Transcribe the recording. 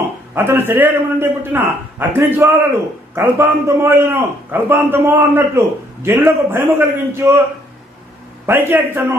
అతని శరీరం నుండి పుట్టిన అగ్నిజ్వాలలు కల్పాంతమో అన్నట్లు జనులకు భయము కలిగించు పైకి.